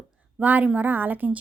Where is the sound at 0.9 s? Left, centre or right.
Right.